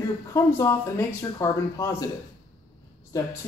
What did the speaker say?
Group comes off and makes your carbon positive. Step 2.